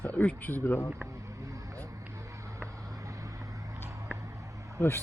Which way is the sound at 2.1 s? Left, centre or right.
Right.